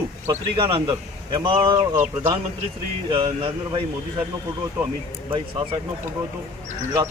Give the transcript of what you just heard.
પત્રિકાના અંદર એમાં પ્રધાનમંત્રી શ્રી નરેન્દ્રભાઈ મોદી સાહેબનો ફોટો હતો, અમિતભાઈ શાહ સાહેબનો ફોટો હતો, ગુજરાત.